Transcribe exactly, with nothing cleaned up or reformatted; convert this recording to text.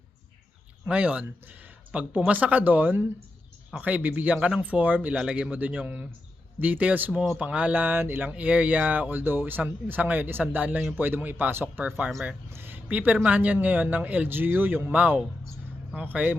Ngayon, pag pumasa ka doon, okay, bibigyan ka ng form, ilalagay mo doon yung details mo, pangalan, ilang area, although isang, sa ngayon, isang daan lang yung pwede mong ipasok per farmer. Pipirmahan yan ngayon ng L G U, yung M A O. Okay.